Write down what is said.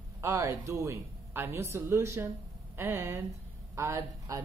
Are doing a new solution and add a